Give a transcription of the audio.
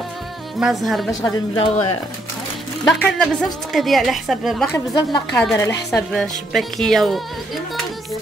ما زهر باش غادي نبداو. باقي لنا بزاف التقيديه على حساب، باقي بزاف مقادير على حساب الشباكيه.